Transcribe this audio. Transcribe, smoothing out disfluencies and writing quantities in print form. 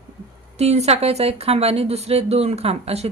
3 साखळीचा एक खांब आणि दुसरे 2 खांब असे.